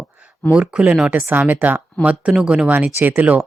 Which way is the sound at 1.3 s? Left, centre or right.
Right.